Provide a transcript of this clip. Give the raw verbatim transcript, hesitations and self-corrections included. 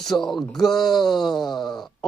グー。